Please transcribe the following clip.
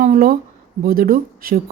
బుధుడు, శుక్రుడు.